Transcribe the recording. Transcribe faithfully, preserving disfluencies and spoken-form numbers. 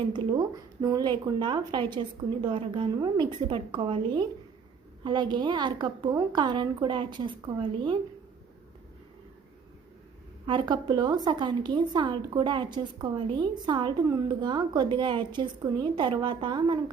మెంతులు నూనె లేకుండా ఫ్రై చేసుకుని దోరగాను మిక్సీ పట్టుకోవాలి. అలాగే అరకప్పు కారాన్ని కూడా యాడ్ చేసుకోవాలి. అరకప్పులో సగానికి సాల్ట్ కూడా యాడ్ చేసుకోవాలి. సాల్ట్ ముందుగా కొద్దిగా యాడ్ చేసుకుని తర్వాత మనం.